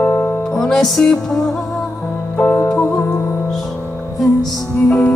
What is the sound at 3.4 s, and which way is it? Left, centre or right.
Music, centre.